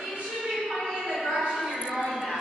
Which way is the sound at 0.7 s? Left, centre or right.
Centre.